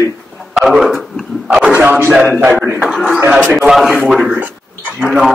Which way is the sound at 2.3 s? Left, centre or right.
Right.